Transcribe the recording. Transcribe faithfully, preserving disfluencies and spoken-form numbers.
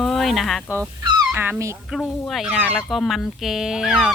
ยนะคะ ก็อ่ามีกล้วยนะคะแล้วก็มันแก้ว